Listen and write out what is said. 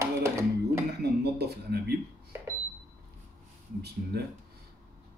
الرحيم. بيقول ان إحنا ننظف الأنابيب. بسم الله.